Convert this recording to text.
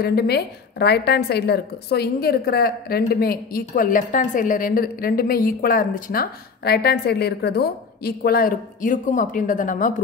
ரெண்டுமே right hand சைடில் இருக்குது. ஸோ இங்கே இருக்கிற ரெண்டுமே equal, left hand சைடில் ரெண்டுமே ஈக்குவலாக இருந்துச்சுன்னா ரைட் ஹேண்ட் சைடில் இருக்கிறதும் ஈக்குவலாக இருக்கும் அப்படின்றத நம்ம.